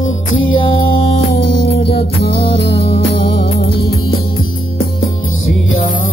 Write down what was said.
Tiada tara. Siang.